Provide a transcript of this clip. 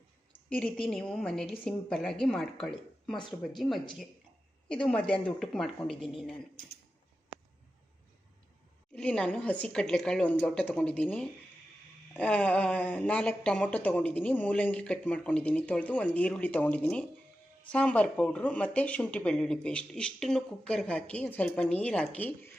ಈ ರೀತಿ ನೀವು ಮನೇಲಿ ಸಿಂಪಲ್ಲಾಗಿ ಮಾಡ್ಕೊಳ್ಳಿ ಮೊಸರು ಬಜ್ಜಿ ಮಜ್ಜಿಗೆ. ಇದು ಮಧ್ಯಾಹ್ನದ ಊಟಕ್ಕೆ ಮಾಡ್ಕೊಂಡಿದ್ದೀನಿ ನಾನು. ಇಲ್ಲಿ ನಾನು ಹಸಿ ಕಡಲೆಕಾಳು ಒಂದು ಲೋಟ ತೊಗೊಂಡಿದ್ದೀನಿ, 4 ಟೊಮೊಟೊ ತೊಗೊಂಡಿದ್ದೀನಿ, ಮೂಲಂಗಿ ಕಟ್ ಮಾಡ್ಕೊಂಡಿದ್ದೀನಿ ತೊಳೆದು, ಒಂದು ಈರುಳ್ಳಿ ತೊಗೊಂಡಿದ್ದೀನಿ, ಸಾಂಬಾರು ಪೌಡ್ರು ಮತ್ತು ಶುಂಠಿ ಬೆಳ್ಳುಳ್ಳಿ ಪೇಸ್ಟ್. ಇಷ್ಟನ್ನು ಕುಕ್ಕರ್ಗೆ ಹಾಕಿ ಸ್ವಲ್ಪ ನೀರು ಹಾಕಿ.